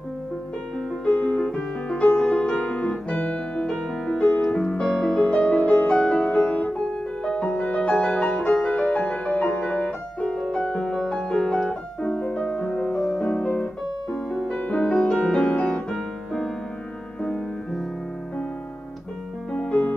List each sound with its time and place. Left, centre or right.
1.0 s music: left
7.2 s music: centre
10.6 s piano: centre
13.2 s music: centre
14.5 s music: left
15.9 s music: centre
19.5 s music: centre